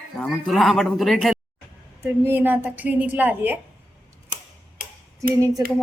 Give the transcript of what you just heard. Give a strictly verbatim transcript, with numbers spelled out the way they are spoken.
हा, मग तुला आंबाट, मग तुला इथल्या. तर मी ना आता क्लिनिकला आली आहे. क्लिनिकचं.